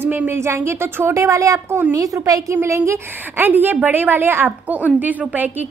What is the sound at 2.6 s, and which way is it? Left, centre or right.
Speech, right.